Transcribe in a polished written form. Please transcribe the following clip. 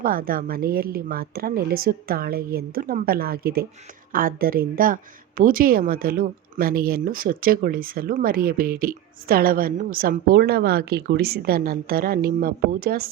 ವಾದ ಮನೆಯಲ್ಲಿ ಮಾತ್ರ ನೆಲೆಸುತ್ತಾಳೆ ಎಂದು ನಂಬಲಾಗಿದೆ. ಆದ್ದರಿಂದ ಪೂಜೆಯ ಮೊದಲು ಮನೆಯನ್ನು ಸ್ವಚ್ಛಗೊಳಿಸಲು ಮರೆಯಬೇಡಿ. ಸ್ಥಳವನ್ನು ಸಂಪೂರ್ಣವಾಗಿ ಗುಡಿಸಿದ ನಂತರ ನಿಮ್ಮ ಪೂಜಾ.